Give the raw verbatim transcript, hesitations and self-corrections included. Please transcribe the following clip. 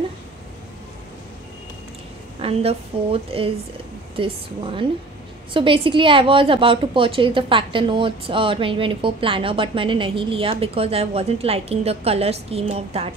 And the fourth is this one. So basically I was about to purchase the Factor Notes uh, twenty twenty-four planner, but मैंने नहीं लिया because I wasn't liking the color scheme of that.